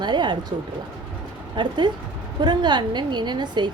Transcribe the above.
மாதிரி அடிச்சு விட்றலாம். அடுத்து குரங்கு அண்ணன் என்னென்ன.